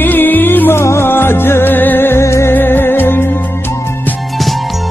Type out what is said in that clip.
Majeng.